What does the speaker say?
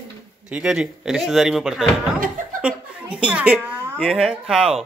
ठीक है जी, रिश्तेदारी में पड़ता है हमारा। ये है खाओ।